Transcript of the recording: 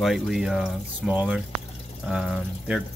Slightly smaller. They're